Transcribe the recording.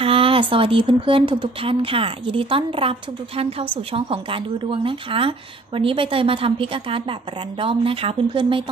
ค่ะสวัสดีเพื่อนๆทุกๆท่านค่ะ ยินดีต้อนรับทุกๆท่านเข้าสู่ช่องของการดูดวงนะคะ วันนี้ใบเตยมาทำ pick a card แบบ random นะคะ เพื่อนๆไม่ต้อง